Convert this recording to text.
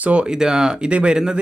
So ഇത് വരുന്നത്.